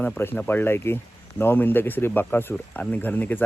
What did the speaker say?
प्रश्न पडला आहे की नवम हिंदकेसरी बकासूर आणि घरणिकेचा.